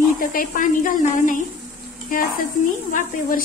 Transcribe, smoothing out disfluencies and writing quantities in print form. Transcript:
मी इथं काही पाणी घालणार नाही, हे असंच मी वाफेवर.